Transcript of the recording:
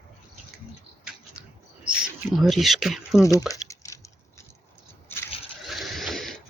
Ось горішки, фундук.